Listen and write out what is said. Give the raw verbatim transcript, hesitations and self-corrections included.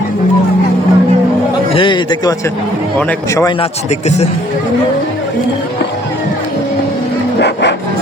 এই দেখতে পাচ্ছেন অনেক সবাই নাচ দেখতেছে।